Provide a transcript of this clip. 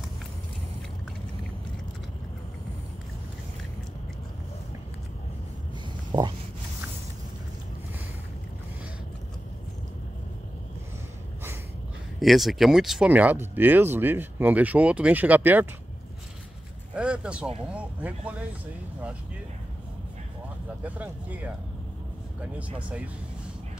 Ó. Esse aqui é muito esfomeado, Deus o livre. Não deixou o outro nem chegar perto. É, pessoal, vamos recolher isso aí. Eu acho que... Ó, já até tranquei a caniço na saída.